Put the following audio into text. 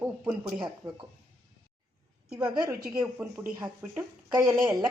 ಉಪ್ಪಿನ ಪುಡಿ ಹಾಕಬೇಕು. ಇವಾಗ ರುಚಿಗೆ ಉಪ್ಪಿನ ಪುಡಿ ಹಾಕಿಬಿಟ್ಟು ಕೈಯಲ್ಲೇ ಎಲ್ಲ.